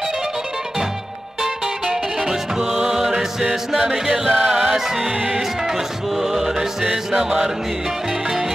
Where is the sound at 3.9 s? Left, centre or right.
Centre.